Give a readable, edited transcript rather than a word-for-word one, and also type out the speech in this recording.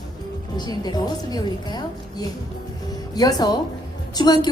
보시는 대로 소개 올릴까요? 예. 이어서 중앙.